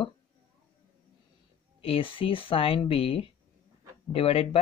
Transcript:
AC sine B divided by.